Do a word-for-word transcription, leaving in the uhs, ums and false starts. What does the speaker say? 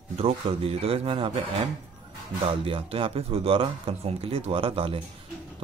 Draw कर दीजिए। तो गाइस मैंने यहाँ पे एम डाल दिया, तो यहाँ पे फिर दोबारा कंफर्म के लिए दोबारा डालें। तो।